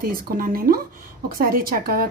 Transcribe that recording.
తీసుకున్నాను నేను. ఒకసారి చక్కగా